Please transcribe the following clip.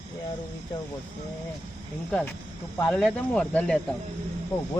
યાર, વિચારવું પડશે. ટિંકલ, તું પાલો લેતા, હું અડધા લેતા આવું. ઊભો.